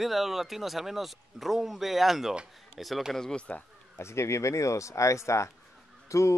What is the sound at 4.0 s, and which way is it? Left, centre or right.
Speech, left.